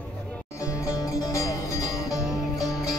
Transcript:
(no speech)